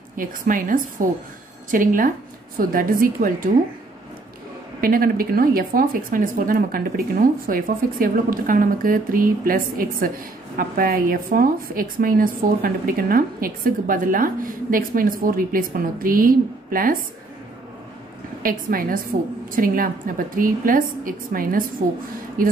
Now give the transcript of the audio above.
X minus 4, சரிங்களா? So that is equal to, இப்போ என்ன கண்டுபிடிக்கணும்? F of x minus 4 தான் நம்ம கண்டுபிடிக்கணும். So F of X எவ்வளோ கொடுத்துருக்காங்க நமக்கு? 3 plus X. அப்போ f of x minus 4 கண்டுபிடிக்கணும்னா எக்ஸுக்கு பதிலாக இந்த X minus 4 replace பண்ணும். 3 plus x minus 4, சரிங்களா? அப்போ 3 plus x minus 4 இது.